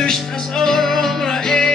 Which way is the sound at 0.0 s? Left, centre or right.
Centre.